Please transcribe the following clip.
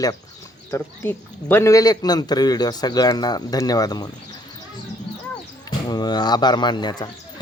तर ती बनवेल एक नंतर व्हिडिओ सगळ्यांना धन्यवाद म्हणून, आभार मानण्याचा.